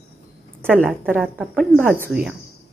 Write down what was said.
चला तर आता आपण भाजूया.